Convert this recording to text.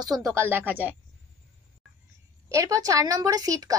বসন্তকাল দেখা যায়। এরপর 4 নম্বরে শীতকাল।